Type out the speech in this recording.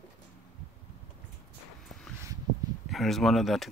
Here's one of the